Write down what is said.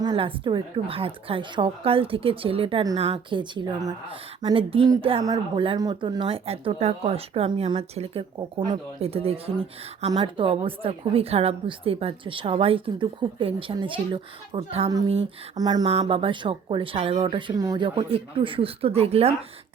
লাস্টেও একটু ভাত খায়। সকাল থেকে ছেলেটা না খেয়েছিল আমার, মানে দিনটা আমার ভোলার মতো নয়। এতটা কষ্ট আমি আমার ছেলেকে কখনো পেতে দেখিনি। আমার তো অবস্থা খুবই খারাপ, বুঝতেই পারছো। সবাই কিন্তু খুব টেনশানে ছিল, ওর ঠাম্মি, আমার মা বাবা সকলে। 12:30টার সময় ও যখন একটু সুস্থ দেখলাম।